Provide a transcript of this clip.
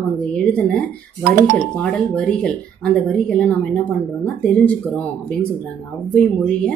அவங்க எழுதின வரிகள், பாடல் வரிகள், அந்த வரிகளை நாம் என்ன பண்ணுறோம்னா தெரிஞ்சுக்கிறோம் அப்படின்னு சொல்கிறாங்க. ஔவை மொழியை.